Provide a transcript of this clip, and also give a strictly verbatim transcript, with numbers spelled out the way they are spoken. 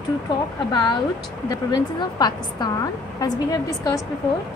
To talk about the provinces of Pakistan, as we have discussed before.